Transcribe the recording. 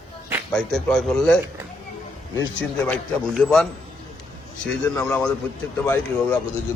বাইকটা ক্রয় করলে নিশ্চিন্তে বাইকটা বুঝে পান। সেই জন্য আমরা আমাদের প্রত্যেকটা বাইক এভাবে আপনাদের জন্য।